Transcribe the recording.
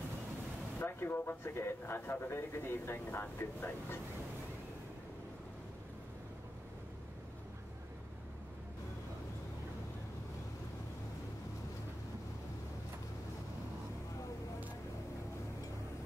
Thank you all once again and have a very good evening and good night.